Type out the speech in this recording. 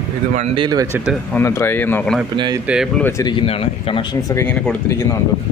ഇത് വണ്ടിയിൽ വെച്ചിട്ട് ഒന്ന് ട്രൈ ചെയ്ത് നോക്കണം. ഇപ്പം ഞാൻ ഈ ടേബിൾ വെച്ചിരിക്കുന്നതാണ്. ഈ കണക്ഷൻസൊക്കെ ഇങ്ങനെ കൊടുത്തിരിക്കുന്നുണ്ട്.